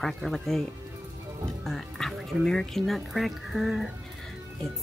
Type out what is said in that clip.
Cracker, like a African-American nutcracker. It's